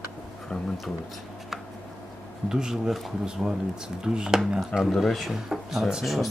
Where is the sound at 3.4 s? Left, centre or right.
Centre.